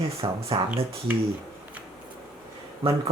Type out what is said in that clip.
2-3 นาที มันก็